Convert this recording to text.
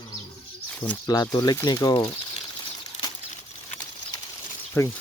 ส่วนปลาตัวเล็กนี่ก็ เพิ่ง